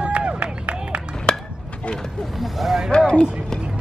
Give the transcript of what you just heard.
All right.